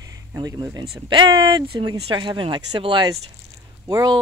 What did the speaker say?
And we can move in some beds and we can start having like civilized world.